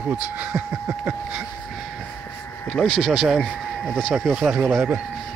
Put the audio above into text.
Goed. Het leukste zou zijn, en dat zou ik heel graag willen hebben,